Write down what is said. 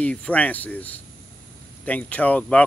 Francis. Thank Charles.